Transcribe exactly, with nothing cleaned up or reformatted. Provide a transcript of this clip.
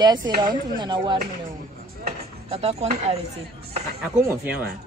Dɛ sera n tun nana wari minɛ o. Ka taa compte arrêté. A ko mun fiɲɛ wa?